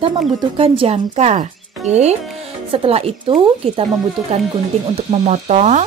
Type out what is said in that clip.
Kita membutuhkan jangka. Oke. Setelah itu kita membutuhkan gunting untuk memotong.